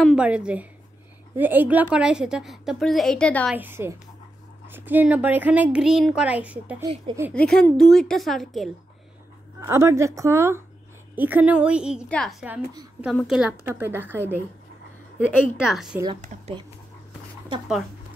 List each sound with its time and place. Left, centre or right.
0.0 s a woman's voice: centre
3.5 s a woman's voice: centre
7.3 s a woman's voice: centre
9.6 s a woman's voice: centre
16.2 s speech: right